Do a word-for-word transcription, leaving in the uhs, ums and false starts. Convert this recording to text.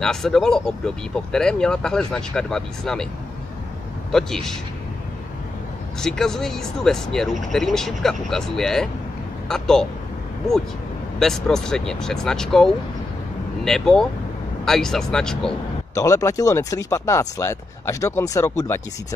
Následovalo období, po které měla tahle značka dva významy. Totiž přikazuje jízdu ve směru, kterým šipka ukazuje, a to buď bezprostředně před značkou, nebo až za značkou. Tohle platilo necelých patnáct let, až do konce roku dva tisíce.